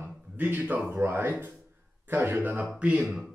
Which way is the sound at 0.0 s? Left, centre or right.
Right.